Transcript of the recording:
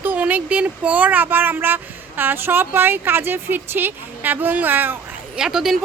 তো অনেক দিন পর আবার আমরা সবাই কাজে ফিরছি এবং এতদিন।